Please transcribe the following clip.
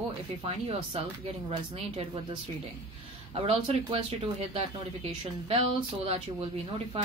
If you find yourself getting resonated with this reading. I would also request you to hit that notification bell so that you will be notified.